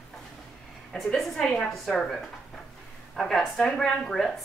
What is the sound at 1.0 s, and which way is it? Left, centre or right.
A woman's voice, centre.